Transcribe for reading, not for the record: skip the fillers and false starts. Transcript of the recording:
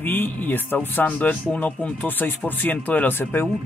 y está usando el 1.6% de la CPU.